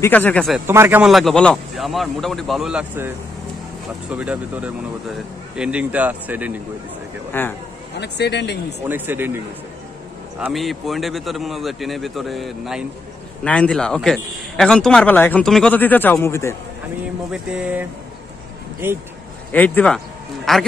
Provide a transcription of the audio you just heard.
বিকাশের কাছে তোমার কেমন লাগলো বলো? আমার মোটামুটি ভালোই লাগছে, আর ছবিটার ভিতরে মনে করতে এন্ডিংটা স্যাড এন্ডিং করে দিছে একেবারে। হ্যাঁ, অনেক স্যাড এন্ডিং হয়েছে, অনেক স্যাড এন্ডিং হয়েছে। আমি পয়েন্টের ভিতরে মনে হয় 10-এর ভিতরে 9 দিলা। ওকে, এখন তোমার বেলা, এখন তুমি কত দিতে চাও মুভিতে? আমি মুভিতে 8 দিবা। আর?